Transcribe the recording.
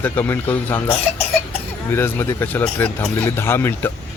तर कमेंट करून सांगा, मिरजमध्ये कशाला ट्रेन थांबलेली 10 मिनटं.